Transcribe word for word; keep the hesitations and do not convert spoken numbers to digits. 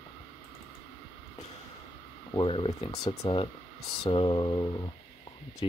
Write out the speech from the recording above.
Where everything sits at. So G.